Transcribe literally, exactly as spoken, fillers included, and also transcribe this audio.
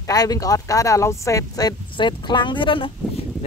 កែវិញក៏អត់កើត ឥឡូវសេតសេតសេតខ្លាំងទៀតណា។